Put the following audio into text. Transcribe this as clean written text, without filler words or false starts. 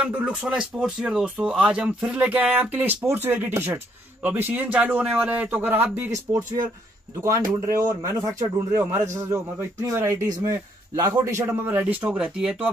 To looks वाला sports wear. दोस्तों आज हम फिर लेके आए हैं आपके लिए स्पोर्ट्स वेयर की टी शर्ट्स। तो अभी सीजन चालू होने वाला है, तो अगर आप भी एक स्पोर्ट्स वेयर दुकान ढूंढ रहे हो और मैन्युफैक्चर ढूंढ रहे हो हमारे जैसा, जो हमारे इतनी वैरायटीज में लाखों टी शर्ट हमारे रेडी स्टॉक रहती है, तो आप।